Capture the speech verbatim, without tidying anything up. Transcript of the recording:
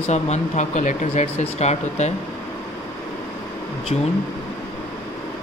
सा मंथ आपका letter Z से स्टार्ट होता है, जून।